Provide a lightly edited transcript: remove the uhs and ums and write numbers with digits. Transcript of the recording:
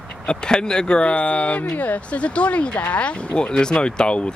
A pentagram. Are you serious? There's a dolly there. What? There's no doll.